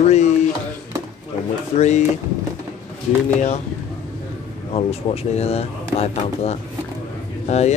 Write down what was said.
3, John Wick 3, Junior, Arnold Schwarzenegger there, £5 for that. Yeah.